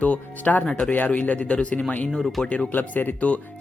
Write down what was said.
Star ನಟರು ಯಾರು ಇಲ್ಲದಿದ್ದರೂ ಸಿನಿಮಾ 200 ಕೋಟಿ ರು ಕ್ಲಬ್ ಸೇರಿತ್ತು.